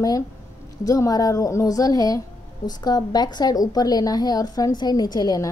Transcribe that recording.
हमें जो हमारा नोज़ल है उसका बैक साइड ऊपर लेना है और फ्रंट साइड नीचे लेना।